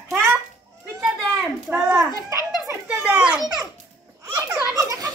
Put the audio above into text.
হ্যাঁ, পিঠা দেন বাবা, পিঠা দেন।